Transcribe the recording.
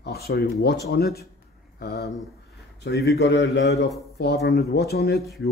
Watts on it. So if you've got a load of 500 watts on it,